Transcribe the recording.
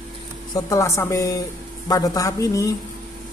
Setelah sampai pada tahap ini,